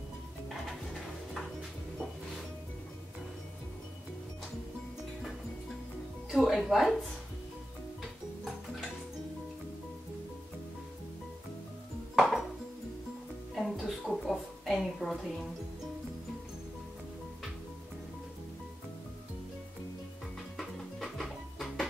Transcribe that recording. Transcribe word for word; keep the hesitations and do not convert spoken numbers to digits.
Two egg whites. And two scoops of any protein.